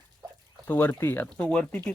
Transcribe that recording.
तो वरती, आता तो वरती पीक.